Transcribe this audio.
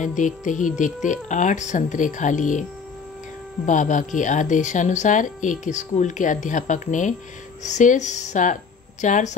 देखते ही देखते 8 संतरे खा लिए। बाबा के आदेशानुसार एक स्कूल के अध्यापक ने शेष 4।